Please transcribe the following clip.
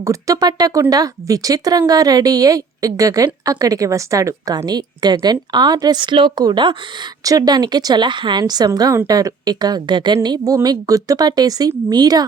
గుర్తుపట్టకుండా విచిత్రంగా రెడీ అయి గగన్ అక్కడికి వస్తాడు. కానీ గగన్ ఆ డ్రెస్లో కూడా చూడ్డానికి చాలా హ్యాండ్సమ్గా ఉంటారు. ఇక గగన్ని భూమి గుర్తుపట్టేసి మీరా?